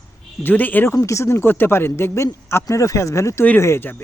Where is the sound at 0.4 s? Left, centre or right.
Left.